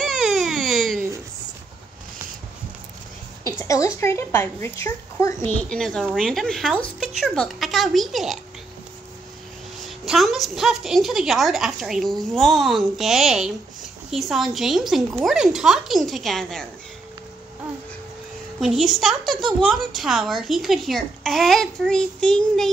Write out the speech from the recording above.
It's illustrated by Richard Courtney and is a Random House picture book. I gotta read it. Thomas puffed into the yard after a long day. He saw James and Gordon talking together. When he stopped at the water tower, he could hear everything they